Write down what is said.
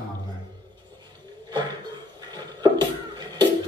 Мардак.